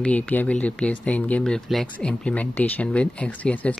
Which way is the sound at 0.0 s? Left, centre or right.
Centre.